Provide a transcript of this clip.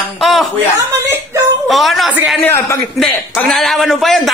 Oh. Maliit daw ako. Oh, ano? Sige, ano yun? Pag nalaman mo pa yun,